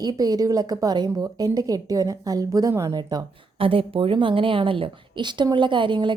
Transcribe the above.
ഈ പേരുകളൊക്കെ പറയുമ്പോൾ എന്റെ കെട്ടിയോന് അത്ഭുതമാണ് കേട്ടോ. അതെപ്പോഴും അങ്ങനെയാണല്ലോ, ഇഷ്ടമുള്ള കാര്യങ്ങളെ.